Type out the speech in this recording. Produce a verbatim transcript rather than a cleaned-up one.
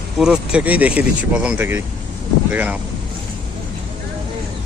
পুরো থেকেই দেখিয়ে দিচ্ছি, প্রথম থেকেই দেখে নাও।